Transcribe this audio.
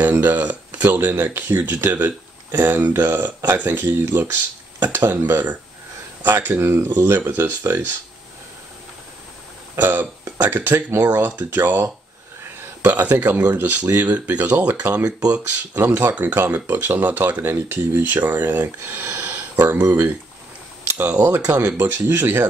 And filled in that huge divot, and I think he looks a ton better. I can live with this face. I could take more off the jaw, but I think I'm going to just leave it because all the comic books, and I'm talking comic books, I'm not talking any TV show or anything, or a movie. All the comic books, he usually had